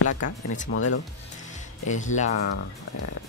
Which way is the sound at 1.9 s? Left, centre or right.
Centre.